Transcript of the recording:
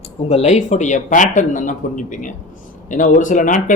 உங்கள் லைஃபுடைய பேட்டர்ன் நல்லா புரிஞ்சுப்பீங்க. ஏன்னா ஒரு சில நாட்கள்.